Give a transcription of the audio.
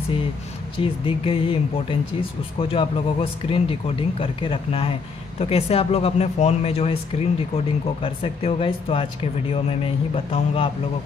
सी चीज़ दिख गई है, इंपॉर्टेंट चीज़, उसको जो आप लोगों को स्क्रीन रिकॉर्डिंग करके रखना है। तो कैसे आप लोग अपने फ़ोन में जो है स्क्रीन रिकॉर्डिंग को कर सकते हो गाइस, तो आज के वीडियो में मैं ही बताऊंगा आप लोगों।